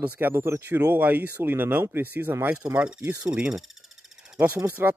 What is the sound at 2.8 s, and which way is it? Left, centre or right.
Speech, right.